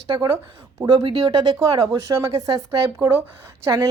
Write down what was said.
চেষ্টা করো, পুরো ভিডিওটা দেখো আর অবশ্যই আমাকে সাবস্ক্রাইব করো চ্যানেল।